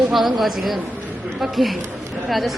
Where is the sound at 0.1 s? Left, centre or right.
Centre.